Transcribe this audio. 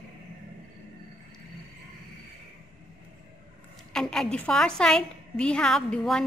And at the far side we have the one